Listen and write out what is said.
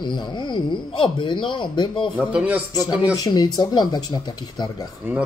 No, oby, bo natomiast byśmy mieli co oglądać na takich targach.